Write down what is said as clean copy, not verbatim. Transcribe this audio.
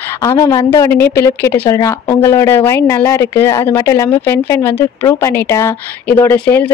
அவன் வந்த உடனே பிலிப் கிட்ட சொல்கிறான், உங்களோட ஒயின் நல்லா இருக்கு, அது மட்டும் இல்லாமல் ஃபென் வந்து ப்ரூவ் பண்ணிட்டா, இதோட சேல்ஸ்.